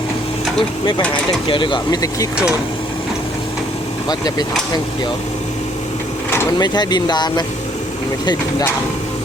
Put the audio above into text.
อุ้ยไม่ไปหาช่างเขียวดีกว่า มีแต่ขี้โคลน ว่าจะไปถามช่างเขียว มันไม่ใช่ดินดานนะ มันไม่ใช่ดินดาน